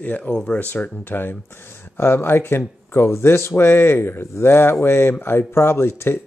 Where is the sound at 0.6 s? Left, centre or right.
Left.